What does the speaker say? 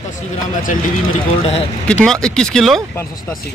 80 ग्राम HLDB में record है। कितना? 21 किलो 587।